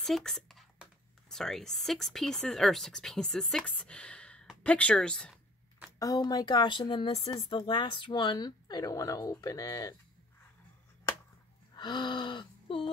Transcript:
Six pieces, or six pieces, six pictures. Oh my gosh, and then this is the last one. I don't want to open it.